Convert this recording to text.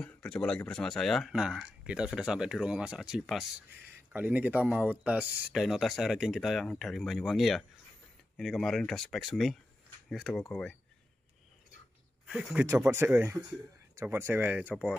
Berjumpa lagi bersama saya. Nah, kita sudah sampai di rumah Mas Aji pas. Kali ini kita mau tes dyno tes RX King kita yang dari Banyuwangi ya. Ini kemarin udah spek semi. Ini toko kowe. Copot sik we. Copot sik we, copot.